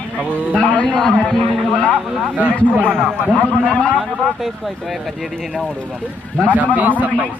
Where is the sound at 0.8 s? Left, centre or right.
Centre.